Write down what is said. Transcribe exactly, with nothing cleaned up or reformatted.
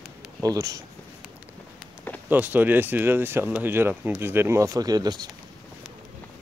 olur. Dost doğru yaşayacağız inşallah. Yüce Rabbim bizleri muvaffak eyler.